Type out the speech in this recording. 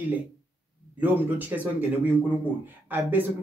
Lowo muntu othile sokungene kuye uNkulunkulu abese.